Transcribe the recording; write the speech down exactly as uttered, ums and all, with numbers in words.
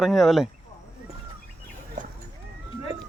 ഇറങ്ങിയതല്ലേ?